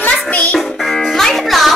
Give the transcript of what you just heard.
Must be multiple of.